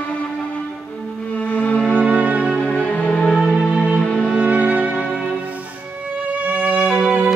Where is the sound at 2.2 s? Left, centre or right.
Centre.